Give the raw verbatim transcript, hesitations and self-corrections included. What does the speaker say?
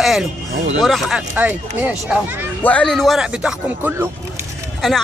قاله وراح اي ماشي اهو، وقال الورق بتاعكم كله. أنا.